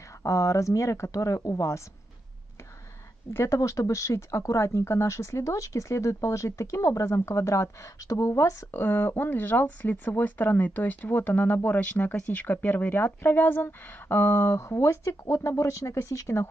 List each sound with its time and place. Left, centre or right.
0.2 s speech: left
3.3 s speech: left
8.7 s speech: left